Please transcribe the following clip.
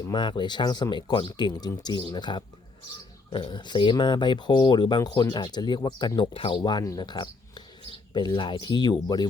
มากเลยช่างสมัยก่อนเก่งจริง ๆ นะครับ เสมาใบโพหรือบางคนอาจจะเรียกว่ากนกเถาวัลย์นะครับ เป็นลายที่อยู่บริ